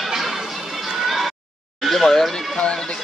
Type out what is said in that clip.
でもやるで。